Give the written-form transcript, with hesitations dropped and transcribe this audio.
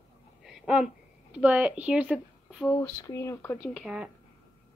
But here's the full screen of Cartoon Cat.